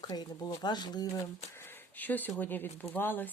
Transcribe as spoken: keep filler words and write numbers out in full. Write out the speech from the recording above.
України було важливим, що сьогодні відбувалося.